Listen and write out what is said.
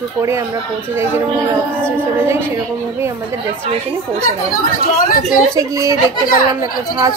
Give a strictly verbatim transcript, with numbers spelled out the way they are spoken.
করে আমরা পৌঁছে যাই, যেরকমভাবে অফিসে চলে যাই সেরকমভাবেই আমাদের ডেস্টিনেশনে পৌঁছে গেলাম। তো পৌঁছে গিয়ে দেখতে পেলাম একটা ঝাঁ।